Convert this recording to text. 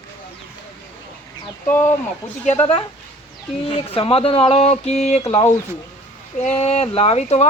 આ તો મફુજી કહેતા હતા કે એક સમાધાન વાળો કે એક લાવું છું, એ લાવી તો.